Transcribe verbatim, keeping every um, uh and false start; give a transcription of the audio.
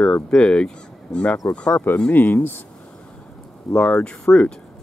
Are big, and macrocarpa means large fruit.